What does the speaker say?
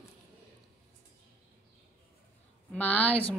Mais uma.